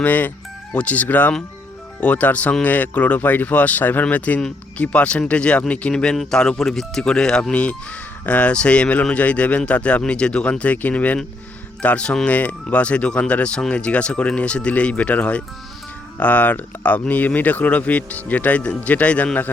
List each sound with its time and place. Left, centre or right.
0.0 s speech: left